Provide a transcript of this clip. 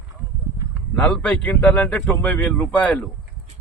40 quintal అంటే 90,000 రూపాయలు.